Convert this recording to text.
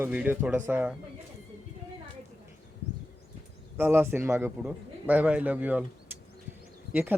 Video थोडासा झाला असेल मागं पुढं. Bye bye, love you all. एखादा.